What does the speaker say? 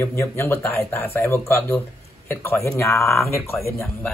ยุบๆ ยังบ่ตาย ตาใสบ่กอกอยู่ เฮ็ดข่อยเฮ็ดหยัง เฮ็ดข่อยเฮ็ดหยัง ว่า